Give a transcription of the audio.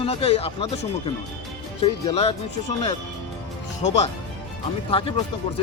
ওনাকে আপনাদের সম্মুখে নয়, সেই জেলা অ্যাডমিনিস্ট্রেশনের সভায় আমি তাকে প্রশ্ন করছি।